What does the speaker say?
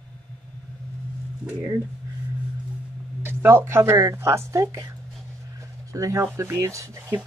Weird. Felt covered plastic. So they help the beads to keep